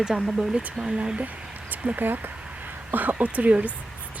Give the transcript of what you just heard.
Can'la böyle çimenlerde çıplak ayak oturuyoruz.